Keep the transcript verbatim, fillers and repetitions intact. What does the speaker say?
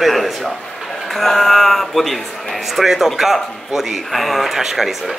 レートですか？かボディですかね。ストレートかボディ。はい。あー、確かにそれ。